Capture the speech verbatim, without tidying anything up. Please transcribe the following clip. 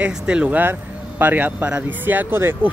Este lugar paradisiaco de...